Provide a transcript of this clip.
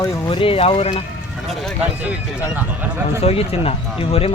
ಈ ಹೋರಿ ಯಾವ ಊರಣ್ಣ? ಹುಣಸೋಗಿ ಚಿನ್ನ. ಈ ಹೋರಿ.